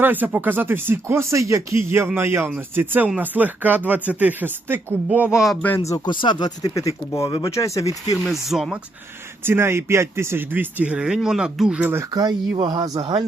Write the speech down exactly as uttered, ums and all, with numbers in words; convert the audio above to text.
Стараюся показати всі коси, які є в наявності. Це у нас легка двадцятишестикубова бензокоса, двадцятип'ятикубова, вибачаюся, від фірми Zomax. Ціна її п'ять тисяч двісті гривень. Вона дуже легка, її вага загальна.